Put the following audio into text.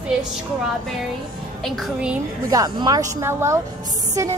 Fish, strawberry, and cream. We got marshmallow, cinnamon.